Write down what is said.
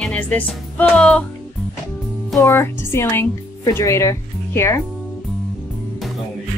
And is this full floor to ceiling refrigerator here.